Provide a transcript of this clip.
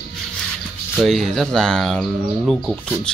Cây thì rất là lu cục thụn.